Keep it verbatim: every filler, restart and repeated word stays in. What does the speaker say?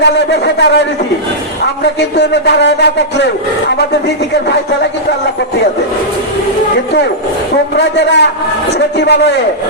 বসে দাঁড়ায় রয়েছি, আমরা কিন্তু এনে দাঁড়ায় না থাকলেও আমাদের রিজিকের ফায়সালা কিন্তু আল্লাহ করতে আছে। কিন্তু তোমরা যারা সচিবালয়ে।